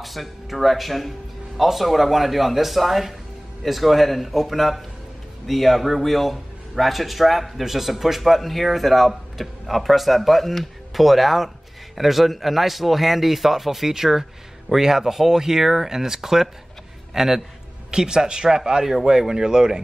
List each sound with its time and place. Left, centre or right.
0.0 s a man's voice: centre